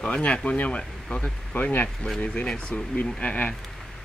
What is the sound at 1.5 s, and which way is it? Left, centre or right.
Speech, left.